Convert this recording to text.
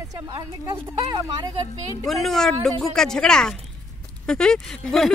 अच्छा निकलता है हमारे घर पेंट। बुन्नू और डुग्गू का झगड़ा। बुन्नू।